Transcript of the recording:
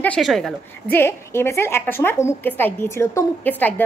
শেষ হয়ে গেল যে এমএসএল একটা সময় অমুককে স্ট্রাইক দিয়েছিল, তমুককে স্ট্রাইক।